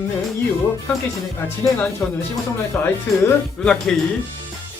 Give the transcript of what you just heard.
이유 함께 진행한 저는 싱어송라이터 아이트 루나케이.